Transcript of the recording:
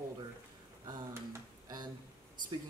Folder. And speaking.